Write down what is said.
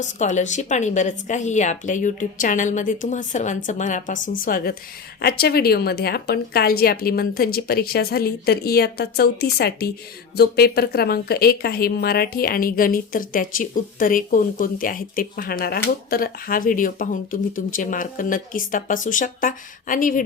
Scholarship आणि बरंच काही या आपल्या यूट्यूब चॅनलमध्ये तुम्हा सर्वांचं मनापासून स्वागत. आजच्या व्हिडिओमध्ये आपण काल जी आपली मंथनची परीक्षा झाली, तर इयत्ता चौथीसाठी जो पेपर क्रमांक 1 आहे मराठी आणि गणित, तर त्याची उत्तरे कोणकोणती आहेत ते पाहणार आहोत. तर हा व्हिडिओ पाहून तुम्ही तुमचे मार्क नक्कीच तपासू शकता आणि.